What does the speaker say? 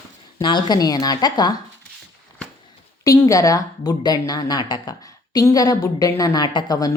ನಾಲ್ಕನೆಯ ನಾಟಕ ಟಿಂಗರ ಬುಡ್ಡಣ್ಣ ನಾಟಕ. ಟಿಂಗರ ಬುಡ್ಡಣ್ಣ ನಾಟಕವನ್ನು.